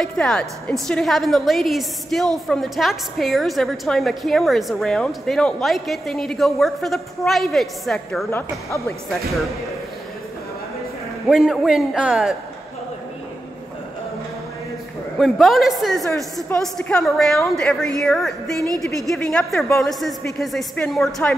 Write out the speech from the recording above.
Like that. Instead of having the ladies steal from the taxpayers every time a camera is around, they don't like it. They need to go work for the private sector, not the public sector. When bonuses are supposed to come around every year, they need to be giving up their bonuses because they spend more time.